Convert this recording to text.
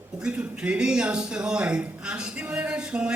ওকে তো ট্রেনেই আসতে হয়। আসতে বলার আর সময়।